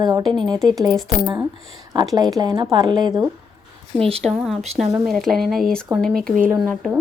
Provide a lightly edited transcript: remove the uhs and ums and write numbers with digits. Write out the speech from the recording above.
కాబట్టి నేనైతే ఇట్లా వేస్తున్నా. అట్లా ఇట్లా అయినా పర్లేదు, మీ ఇష్టం, ఆప్షనల్. మీరు ఎట్లయినా చేసుకోండి మీకు వీలున్నట్టు.